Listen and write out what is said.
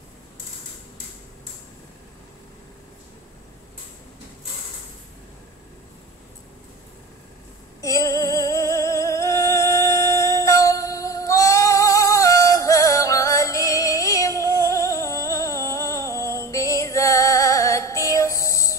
إن الله عليم بذات.